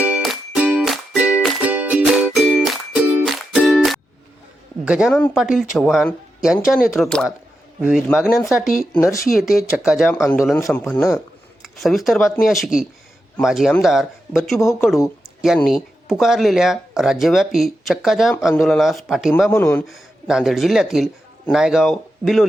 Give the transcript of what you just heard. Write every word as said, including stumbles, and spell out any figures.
गजानन पाटील चव्हाण यांच्या नेतृत्वात विविध मागण्यांसाठी नरशी येथे चक्काजाम आंदोलन संपन्न. सविस्तर बातमी अशी की, माजी आमदार बच्चूभाऊ कडू यांनी पुकारलेल्या राज्यव्यापी चक्काजाम आंदोलनास पाठिंबा म्हणून नांदेड जिल्ह्यातील नायगाव, बिलोली.